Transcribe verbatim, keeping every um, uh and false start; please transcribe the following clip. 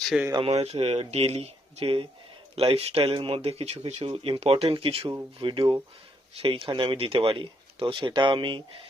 আমার ডেলি যে লাইফস্টাইলের মধ্যে কিছু কিছু ইম্পর্টেন্ট কিছু ভিডিও সেইখানে আমি দিতে পারি। তো সেটা আমি।